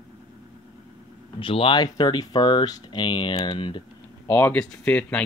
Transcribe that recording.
July 31st and August 5th,